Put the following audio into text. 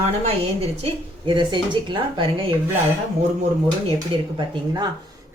நிதானமாக ஏந்திரிச்சு இதை செஞ்சுக்கலாம். பாருங்கள் எவ்வளோ அழகாக மொறு மொறு மொறுன்னு எப்படி இருக்குது பார்த்தீங்களா.